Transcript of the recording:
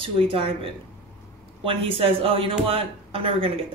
To a diamond. When he says, oh, you know what? I'm never going to get